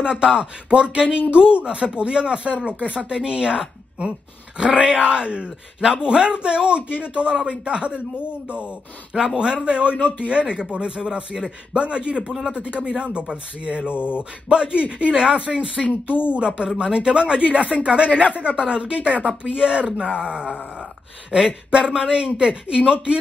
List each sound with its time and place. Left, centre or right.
0.0 s a woman's voice: right
9.1 s speech: centre
9.9 s speech: left
10.5 s speech: right